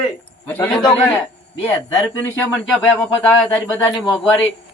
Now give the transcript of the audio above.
પછી તમે તો 2000 રૂપિયાનું છે મને ક્યાં ભાઈ મફત આવે તારી બધાની મોંઘવારી.